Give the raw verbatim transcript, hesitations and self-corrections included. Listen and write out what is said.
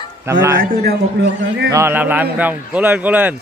Làm lại từ đầu một lượt nữa nha. Rồi làm lại một đồng, cố lên cố lên.